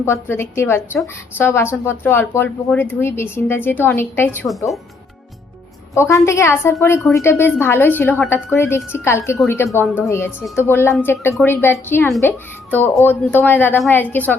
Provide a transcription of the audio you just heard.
পত্র দেখতেই পাচ্ছ, সব বাসনপত্র অল্প অল্প করে ধুই, বেসিনটা যেহেতু অনেকটাই ছোট। ওখান থেকে আসার পরে ঘড়িটা বেশ ভালোই ছিল, হঠাৎ করে দেখছি কালকে ঘড়িটা বন্ধ হয়ে গেছে। তো বললাম যে একটা ঘড়ির ব্যাটারি আনবে, তো ও তোমার দাদাভাই আজকে।